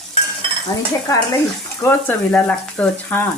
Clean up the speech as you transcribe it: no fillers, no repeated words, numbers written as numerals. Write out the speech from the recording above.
आणि हे कारलं इतकं चवीला लागतं छान.